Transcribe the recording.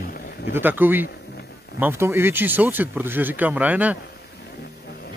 Je to takový, mám v tom i větší soucit, protože říkám, Ryane,